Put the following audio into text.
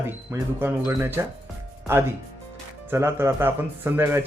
आधी, म्हणजे दुकान उघडण्याच्या आधी. चला तर आता आपण संध्याकाळची.